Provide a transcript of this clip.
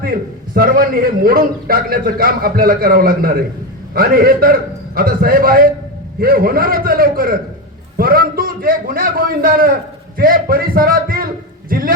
सर्वांनी हे मोडून टाकण्याचं काम आपल्याला करावं लागणार आहे. आणि हे तर आता साहेब आहेत, हे होणारच आहे लवकरच. परंतु जे गुन्ह्या गोविंदानं जे परिसरातील जिल्ह्या.